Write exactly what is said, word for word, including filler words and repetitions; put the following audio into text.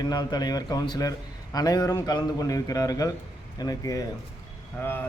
இன்னாள் தலைவர், கவுன்சிலர் அனைவரும் கலந்து கொண்டிருக்கிறார்கள். எனக்கு.